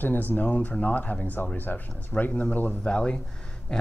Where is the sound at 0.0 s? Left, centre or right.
Left.